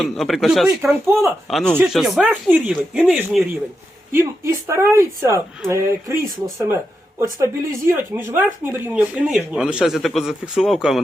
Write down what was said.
Наприклад, Любий кран пола А ну, щитує верхній рівень і нижній рівень. І старається крісло саме от стабілізувати між верхнім рівнем і нижнім. А ну зараз я тако зафіксував камеру.